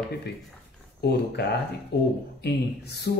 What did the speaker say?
App, Ourocard ou, em sua